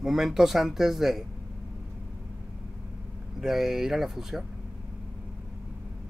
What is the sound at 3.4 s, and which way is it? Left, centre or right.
Speech, centre.